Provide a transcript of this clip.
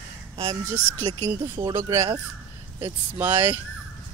I'm just clicking the photograph. It's my